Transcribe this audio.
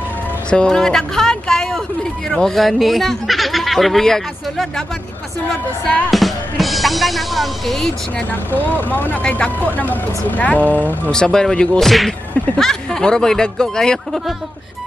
So Mga daghan kayo, Migiro. Mo gani. Una, Pero buyag. Kasulod dapat ipasulod usa. Pero gitanggal na ako ang cage nga dako. Mao na kay dagko naman pud sila. Oh, sabay na ba jud usig. Mura ba dagko kayo.